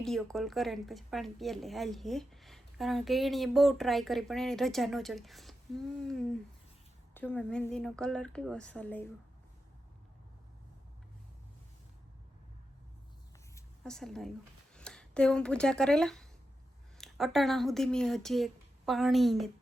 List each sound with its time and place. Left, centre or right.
0.0 s speech: centre
13.6 s a woman's voice: centre